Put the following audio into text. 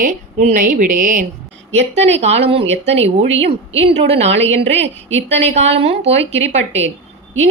உன்னை விடேன். எத்தனை காலமும் எத்தனை ஊழியும் இன்றொடு நாளையென்றே இத்தனை காலமும் போய் கிரிப்பட்டேன். இனி.